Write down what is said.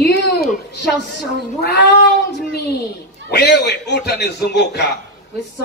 You shall surround me Wewe utanizunguka with.